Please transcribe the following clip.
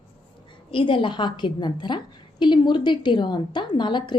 ಇದೆಲ್ಲ ಹಾಕಿದ ನಂತರ ಇಲ್ಲಿ ಮುರಿದಿಟ್ಟಿರೋ ಅಂಥ 4.